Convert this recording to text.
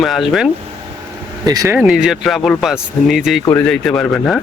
আসবেন, এসে নিজের ট্রাভেল পাস নিজেই করে যাইতে পারবেন। হ্যাঁ।